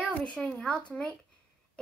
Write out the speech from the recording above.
I'll be showing you how to make